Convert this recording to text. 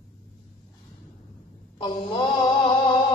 الله.